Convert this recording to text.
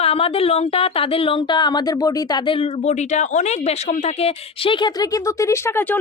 আমাদের লংটা তাদের লংটা, আমাদের বডি তাদের বডিটা অনেক বেশ কম থাকে, সেই ক্ষেত্রে কিন্তু 30 টাকা।